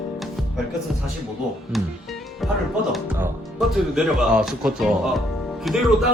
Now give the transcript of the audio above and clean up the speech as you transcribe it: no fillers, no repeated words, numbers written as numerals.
발끝은 45도. 팔을 뻗어. 스쿼트는 내려가. 아, 스쿼트. 그대로.